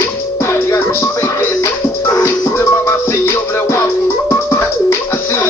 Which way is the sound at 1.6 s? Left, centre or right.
Left.